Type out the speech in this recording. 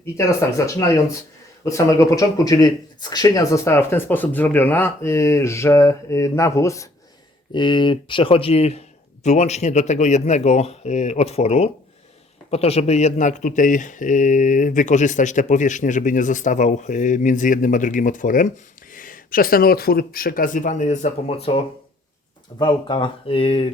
I teraz tak, zaczynając od samego początku, czyli skrzynia została w ten sposób zrobiona, że nawóz przechodzi wyłącznie do tego jednego otworu, po to, żeby jednak tutaj wykorzystać tę powierzchnię, żeby nie zostawał między jednym a drugim otworem. Przez ten otwór przekazywany jest za pomocą wałka.